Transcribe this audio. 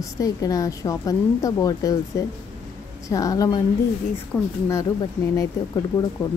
వస్తే ఇక్కడ షాప్ అంతా బాటిల్సే, చాలామంది తీసుకుంటున్నారు. బట్ నేనైతే ఒక్కటి కూడా.